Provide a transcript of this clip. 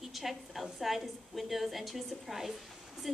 He checks outside his windows and to his surprise, his